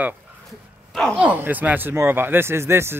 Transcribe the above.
Oh. This match is more of a this is.